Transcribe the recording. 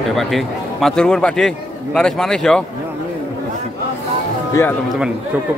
Ya Pak D. Matur nuwun Pak D. Laris manis yo. Ya teman-teman, cukup.